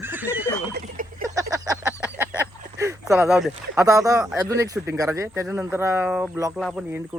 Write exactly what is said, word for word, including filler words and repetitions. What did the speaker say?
चला जाऊ दे आता. आता अजून एक शूटिंग करायचे, त्याच्यानंतर ब्लॉगला आपण एंड करू.